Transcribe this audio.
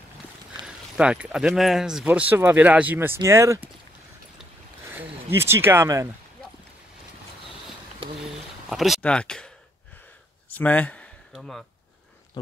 Tak a jdeme z Borsova, vyrážíme směr Dívčí kámen. A proč? Tak, jsme doma.